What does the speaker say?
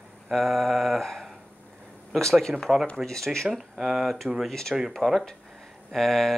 Looks like, you know, product registration, to register your product. And